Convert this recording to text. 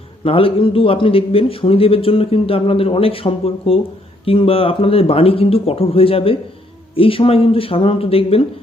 নাহলে কিন্তু আপনি দেখবেন শনিদেবের জন্য কিন্তু আপনাদের অনেক সম্পর্ক কিংবা আপনাদের বাণী কিন্তু কঠোর হয়ে যাবে। এই সময় কিন্তু সাধারণত দেখবেন।